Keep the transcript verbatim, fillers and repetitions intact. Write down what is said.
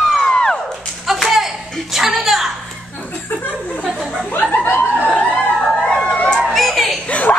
Okay, Canada. Me.